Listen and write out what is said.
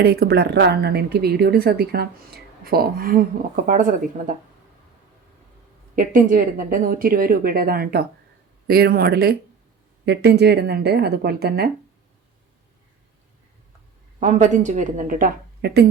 ഇടയ്ക്ക് ബ്ലറാവുന്നുണ്ട്. എനിക്ക് വീഡിയോയിൽ ശ്രദ്ധിക്കണം, ഒക്കെ പാടെ ശ്രദ്ധിക്കണതാ. 8 ഇഞ്ച് വരുന്നുണ്ട്. 120 രൂപയുടേതാണ് കേട്ടോ. ഈ ഒരു മോഡൽ 8 ഇഞ്ച് വരുന്നുണ്ട്. അതുപോലെ തന്നെ 9 ഇഞ്ച് വരുന്നുണ്ട് കേട്ടോ. 8 ഇഞ്ച്.